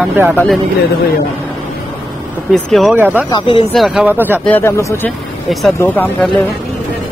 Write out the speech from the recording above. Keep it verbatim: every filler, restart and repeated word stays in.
पे आटा लेने के लिए, देखो ये तो पीस के हो गया था, काफ़ी दिन से रखा हुआ था। जाते जाते हम लोग सोचे एक साथ दो काम कर ले।